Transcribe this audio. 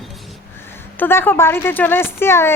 তো দেখো বাড়িতে চলে এসেছি। আর